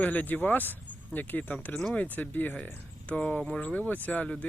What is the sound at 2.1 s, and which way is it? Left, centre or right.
Speech, left.